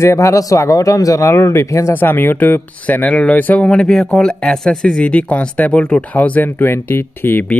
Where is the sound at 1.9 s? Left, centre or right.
Left.